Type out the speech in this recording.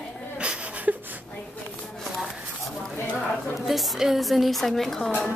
This is a new segment called